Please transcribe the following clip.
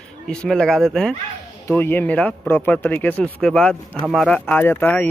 इसमें लगा देते हैं तो ये मेरा प्रॉपर तरीके से। उसके बाद हमारा आ जाता है।